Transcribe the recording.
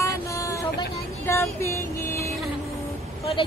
Coba nyanyi. Dampingimu. Kalau udah.